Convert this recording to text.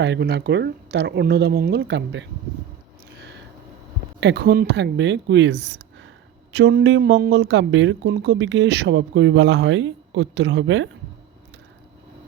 রায়গুণাকর তার অন্নদামঙ্গল কাব্যে। এখন থাকবে কুইজ। চণ্ডীমঙ্গল কাব্যের কোন কবিকে স্বভাব কবি বলা হয়? উত্তর হবে